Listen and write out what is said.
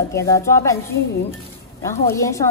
给它抓拌均匀，然后腌上。